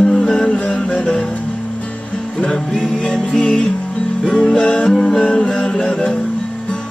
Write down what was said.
ラララララビエミリラララララ。